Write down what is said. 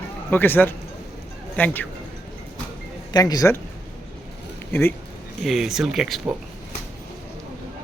Okay sir, thank you, thank you sir. ఇది ఈ silk expo.